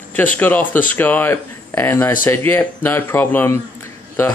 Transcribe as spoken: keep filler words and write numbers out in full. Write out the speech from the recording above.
Just got off the Skype and they said, yep, no problem. The